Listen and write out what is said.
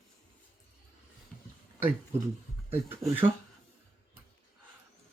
এই বধু, এই করিস।